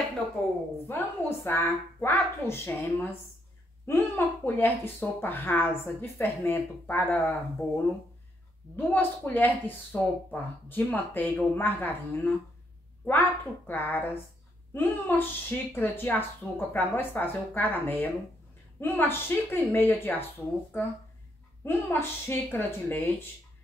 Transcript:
Meu povo, vamos usar 4 gemas, uma colher de sopa rasa de fermento para bolo, 2 colheres de sopa de manteiga ou margarina, 4 claras, uma xícara de açúcar para nós fazer o caramelo, uma xícara e meia de açúcar, uma xícara de leite.